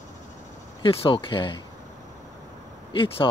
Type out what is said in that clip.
It's okay. It's